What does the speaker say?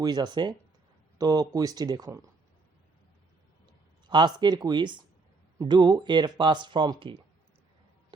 Quiz আছে, তো কুইজটি দেখুন। আজকের কুইজ, do এর পাস্ট ফর্ম কি?